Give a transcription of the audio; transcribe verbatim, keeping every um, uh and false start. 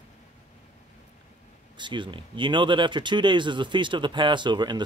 Excuse me. You know that after two days is the feast of the Passover, and the